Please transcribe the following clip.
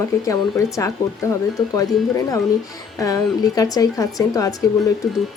আমাকে কেমন করে চা করতে হবে। তো কয়দিন ধরে না উনি লিকার চাই খাচ্ছেন, তো আজকে বললো একটু দুধ।